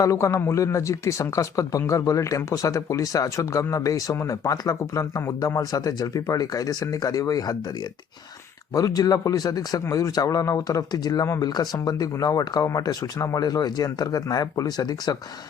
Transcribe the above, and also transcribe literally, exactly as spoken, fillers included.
તાલુકાના મુલેર નજીકથી શંકાસ્પદ ભંગાર ભરેલ ટેમ્પો સાથે પોલીસે આછોદ ગામના બે ઇસમોને પાંચ લાખ ઉપરાંતના મુદ્દામાલ સાથે ઝડપી પાડી કાયદેસરની કાર્યવાહી હાથ ધરી હતી. ભરૂચ જિલ્લા પોલીસ અધિક્ષક મયુર ચાવડાનાઓ તરફથી જિલ્લામાં મિલકત સંબંધી ગુનાઓ અટકાવવા માટે સૂચના મળેલ હોય, જે અંતર્ગત નાયબ પોલીસ અધિક્ષક.